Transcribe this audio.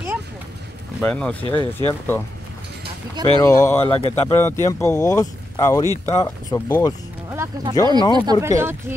Tiempo. Bueno, sí, es cierto. Pero la que está perdiendo tiempo vos, ahorita, sos vos. No, la que está Yo no, porque...